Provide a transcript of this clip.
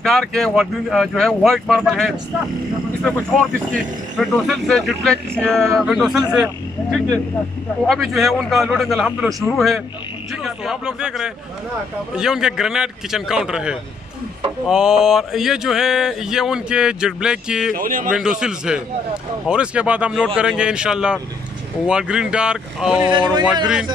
Dark है, white green जो है वाइट मार्बल है। इसमें कुछ और भी इसकी विंडोसिल है, जेट ब्लैक विंडोसिल है, ठीक है। तो अभी जो है उनका लोडिंग अल्हम्दुलिल्लाह शुरू है, ठीक है। तो आप लोग देख रहे हैं ये उनके granite kitchen counter है और ये जो है ये उनके जेट ब्लैक की विंडोसिल्स है। और इसके बाद हम लोड करेंगे इंशाल्लाह white green dark और वाइट ग्रीन।